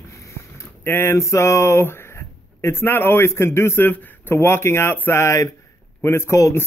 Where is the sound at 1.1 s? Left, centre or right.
Left.